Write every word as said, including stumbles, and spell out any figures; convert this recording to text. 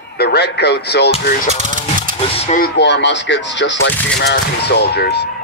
The redcoat soldiers are armed with smoothbore muskets just like the American soldiers.